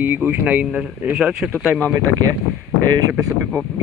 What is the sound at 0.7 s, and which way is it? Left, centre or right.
Speech, centre.